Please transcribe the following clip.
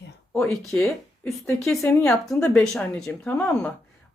O 2. Üstteki senin yaptığında 5 anneciğim, tamam mı?